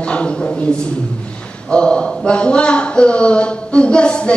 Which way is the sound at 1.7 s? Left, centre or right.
Centre.